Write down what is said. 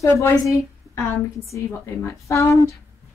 Boise, and we can see what they might have found.